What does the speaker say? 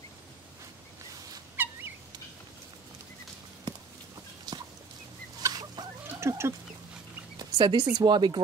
So this is why we